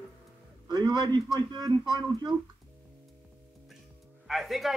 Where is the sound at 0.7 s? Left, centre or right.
Right.